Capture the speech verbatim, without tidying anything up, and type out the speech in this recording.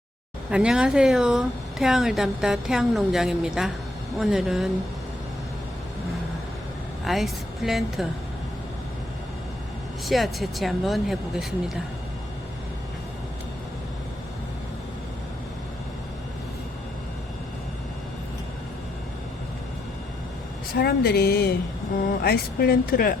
안녕하세요. 태양을 닮다 태양농장입니다. 오늘은 아이스 플랜트 씨앗 채취 한번 해보겠습니다. 사람들이 어, 아이스 플랜트를